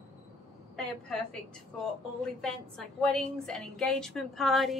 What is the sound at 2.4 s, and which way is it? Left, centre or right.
A woman's voice, centre.